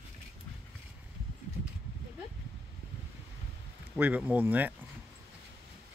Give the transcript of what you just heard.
Wee bit more than that.